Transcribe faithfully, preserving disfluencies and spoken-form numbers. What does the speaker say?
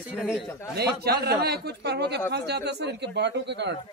नहीं चल रहा है कुछ, पर हो के फंस जाता है सर इनके बाटों के कारण।